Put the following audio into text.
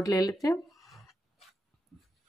ले लेते हैं।